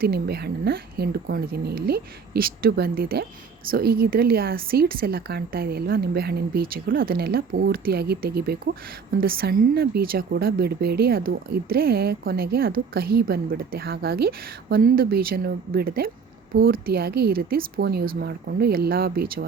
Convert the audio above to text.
ನಿಂಬೆಹಣ್ಣನ್ನು ಹಿಂಡ್ಕೊಂಡಿದ್ದೀನಿ. ಇಲ್ಲಿ ಇಷ್ಟು ಬಂದಿದೆ. ಸೊ ಈಗ ಇದರಲ್ಲಿ ಆ ಸೀಡ್ಸ್ ಎಲ್ಲ ಕಾಣ್ತಾ ಇದೆ ಅಲ್ವಾ, ನಿಂಬೆಹಣ್ಣಿನ ಬೀಜಗಳು, ಅದನ್ನೆಲ್ಲ ಪೂರ್ತಿಯಾಗಿ ತೆಗಿಬೇಕು. ಒಂದು ಸಣ್ಣ ಬೀಜ ಕೂಡ ಬಿಡಬೇಡಿ, ಅದು ಇದ್ದರೆ ಕೊನೆಗೆ ಅದು ಕಹಿ ಬಂದುಬಿಡುತ್ತೆ. ಹಾಗಾಗಿ ಒಂದು ಬೀಜನೂ ಬಿಡದೆ ಪೂರ್ತಿಯಾಗಿ ಈ ರೀತಿ ಸ್ಪೂನ್ ಯೂಸ್ ಮಾಡಿಕೊಂಡು ಎಲ್ಲ ಬೀಜವನ್ನು.